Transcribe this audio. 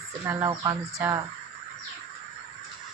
நல்லா உட்காந்துச்சா?